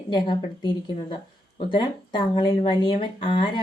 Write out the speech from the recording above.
രേഖപ്പെടുത്തിയിരിക്കുന്നത്? ഉത്തരം തങ്ങളിൽ വലിയവൻ.